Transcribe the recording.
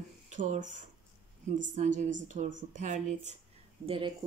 Torf, Hindistan cevizi torfu, perlit, derek.